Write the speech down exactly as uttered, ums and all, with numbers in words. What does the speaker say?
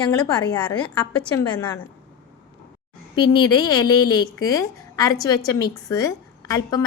ഞങ്ങൾ പറയാറ് അപ്പച്ചെമ്പ് എന്നാണ്. പിന്നീട് ഇലയിലേക്ക് അരച്ചു വെച്ച മിക്സ് അല്പം.